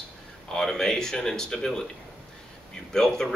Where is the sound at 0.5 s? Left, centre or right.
Centre.